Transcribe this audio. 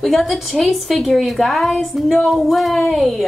We got the chase figure, you guys. No way.